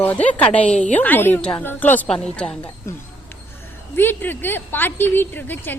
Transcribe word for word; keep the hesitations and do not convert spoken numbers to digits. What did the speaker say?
போது கடையையும் மூடிட்டாங்க, க்ளோஸ் பண்ணிட்டாங்க. ம். வீட்டிற்கு பாட்டி வீட்டிற்கு.